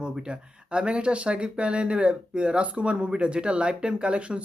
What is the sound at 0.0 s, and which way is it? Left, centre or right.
Speech, right.